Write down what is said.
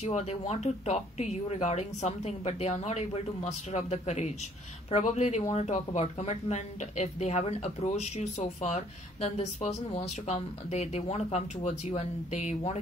You, or they want to talk to you regarding something, but they are not able to muster up the courage. Probably they want to talk about commitment. If they haven't approached you so far, then this person wants to come, they want to come towards you and they want to